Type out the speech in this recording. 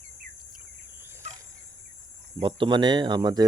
বর্তমানে আমাদের।